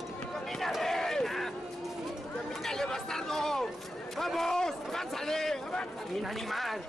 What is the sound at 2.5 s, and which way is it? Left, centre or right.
Chatter, centre.